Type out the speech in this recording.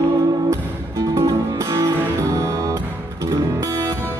(no speech)